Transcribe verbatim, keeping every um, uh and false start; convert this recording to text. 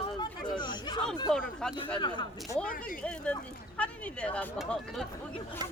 그 수험표를 가져가면 모든 게 할인이 돼갖고 그 거기.